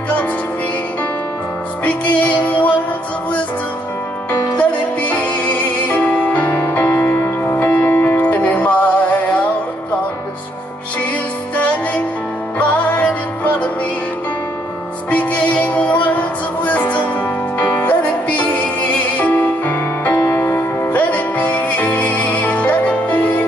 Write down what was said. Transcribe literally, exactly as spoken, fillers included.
Comes to me, speaking words of wisdom, let it be. And in my hour of darkness, she is standing right in front of me, speaking words of wisdom, let it be. Let it be, let it be.